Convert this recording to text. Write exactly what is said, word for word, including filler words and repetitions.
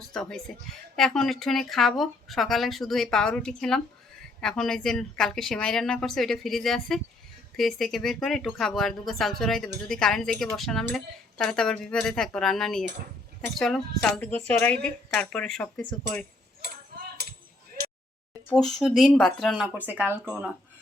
অবস্থা হয়েছে। এখন একটুখানি খাবো। সকালে শুধু এই পাউরুটি খেলাম। এখন ওই যে কালকে সেমাই রান্না করছে, ওইটা ফ্রিজে আছে, ফ্রিজ থেকে বের করে একটু খাবো। আর দুটো চাল চড়াই দেবো। যদি কারেন্ট থেকে বর্ষা নামলে তাহলে তো আবার বিপদে থাকবো রান্না নিয়ে। তা চলো চাল দুটো চড়াই দিই, তারপরে সব কিছু করি। পরশু দিন ভাত রান্না করছে, কালকেও না।